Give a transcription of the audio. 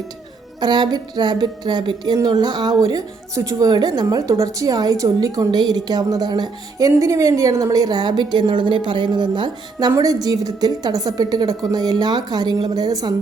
Rabbit rabbit rabbit എന്നുള്ള ആ ഒരു സ്വിച്ച് വേർഡ് നമ്മൾ തുടർച്ചയായി ചൊല്ലിക്കൊണ്ടേ ഇരിക്കാവുന്നതാണ്. എന്തിനു വേണ്ടിയാണ് നമ്മൾ ഈ റാബിറ്റ് എന്നുള്ളതിനെ പറയുന്നതെന്നാൽ, നമ്മുടെ ജീവിതത്തിൽ തടസ്സപ്പെട്ട് കിടക്കുന്ന എല്ലാ കാര്യങ്ങളും, അതായത്